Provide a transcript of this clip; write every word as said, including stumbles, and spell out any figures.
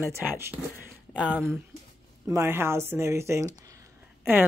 Attached um, my house and everything. And